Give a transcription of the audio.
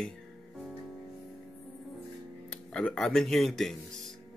I've been hearing things.